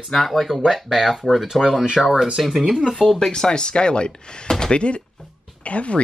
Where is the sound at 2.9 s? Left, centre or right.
Centre.